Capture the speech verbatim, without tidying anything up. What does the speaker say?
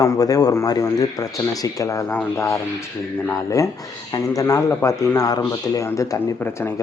ஆகும்போதே ஒரு மாதிரி வந்து பிரச்சனை சிக்கலாக தான் வந்து ஆரம்பிச்சிது இந்த நாள். அண்ட் இந்த நாளில் பார்த்தீங்கன்னா ஆரம்பத்திலே வந்து தண்ணி பிரச்சனைகள்.